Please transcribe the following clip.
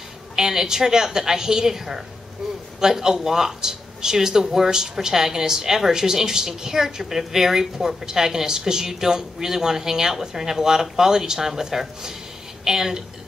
And it turned out that I hated her, like a lot. She was the worst protagonist ever. She was an interesting character, but a very poor protagonist because you don't really want to hang out with her and have a lot of quality time with her. And